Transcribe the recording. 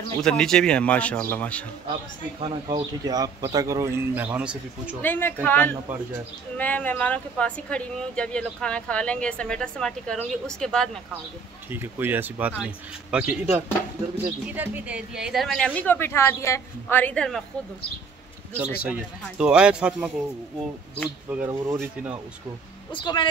उधर नीचे भी है, माशाअल्लाह माशाअल्लाह। आप भी खाना खाओ, ठीक है। आप पता करो, इन मेहमानों से भी पूछो। नहीं, मैं खा ना पड़ जाए। मैं मेहमानों के पास ही खड़ी हुई हूँ, जब ये लोग खाना खा लेंगे, समेटा समाटी करूँगी, उसके बाद मैं खाऊंगी। ठीक है, कोई ऐसी बात नहीं। बाकी इधर भी दे दिया, इधर भी दे दिया, इधर मैंने अम्मी को बिठा दिया है और इधर मैं खुद हूँ। चलो सही है। तो आयत फातिमा को वो दूध वगैरह वो रो रही थी ना, उसको मैंने।